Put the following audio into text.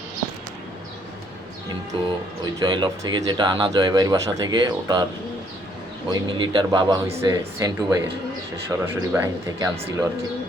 কিন্তু ওই জয়লফ থেকে যেটা আনা জয়বাইয়ের বাসা থেকে, ওটার ওই মিলিটার বাবা হইছে সেন্টু ভাইয়ের, সে সরাসরি বাহির থেকে আনছিল আর কি।